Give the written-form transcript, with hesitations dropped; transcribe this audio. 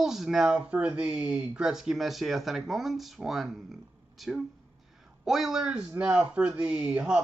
Now for the Gretzky Messier Authentic Moments. 1, 2. Oilers now for the Hot